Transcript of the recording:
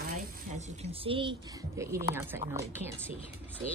As you can see, they're eating outside. No, you can't see. See?